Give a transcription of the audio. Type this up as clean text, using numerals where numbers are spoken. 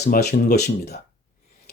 말씀하신 것입니다.